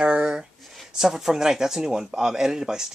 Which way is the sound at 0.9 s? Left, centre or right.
Centre.